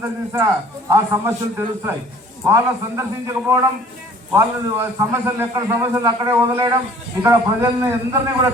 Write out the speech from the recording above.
సందర్శిస్తే ఆ సమస్యలు తెలుస్తాయి. వాళ్ళ సందర్శించకపోవడం, వాళ్ళ సమస్యలు ఎక్కడ సమస్యలు అక్కడే వదిలేయడం, ఇక్కడ ప్రజల్ని అందరినీ కూడా.